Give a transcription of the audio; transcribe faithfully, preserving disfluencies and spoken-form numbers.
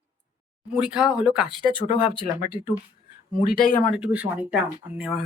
মুড়ি খাওয়া হলো, কাশিটা ছোটো ভাবছিলাম, বাট একটু মুড়িটাই আমার একটু বেশ অনেকটা নেওয়া।